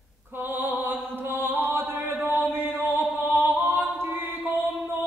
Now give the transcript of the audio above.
Cantate Domino canticum.